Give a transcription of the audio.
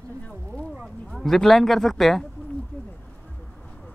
Zip line कर सकते हैं।